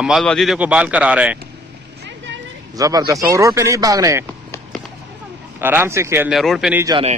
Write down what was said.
हमाद वाजी देखो बाल करा रहे हैं, जबरदस्त। और रोड पे नहीं भागना है, आराम से खेलने, रोड पे नहीं जाना है।